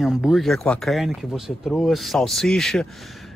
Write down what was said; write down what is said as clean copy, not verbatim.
Hambúrguer com a carne que você trouxe, salsicha.